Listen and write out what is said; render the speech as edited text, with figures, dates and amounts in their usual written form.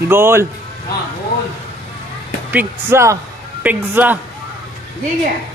गोल। हाँ, गोल। Pizza, pizza. ये क्या?